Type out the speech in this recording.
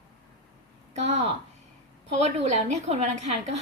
ก็ เพราะว่าดูแล้วเนี่ยคนวันอังคารก็